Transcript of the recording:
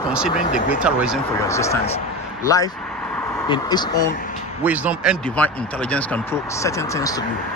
Considering the greater reason for your existence, life in its own wisdom and divine intelligence can throw certain things to you.